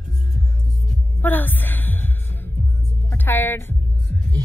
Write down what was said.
What else? We're tired.